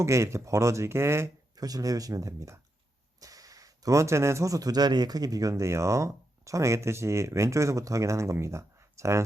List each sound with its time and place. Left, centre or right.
0.0 s speech: right
1.5 s speech: right